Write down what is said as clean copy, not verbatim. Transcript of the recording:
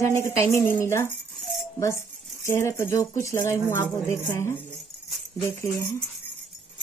जाने का टाइम ही नहीं मिला। बस चेहरे पर जो कुछ लगाई हूँ आप वो देख रहे हैं, देख लिए हैं।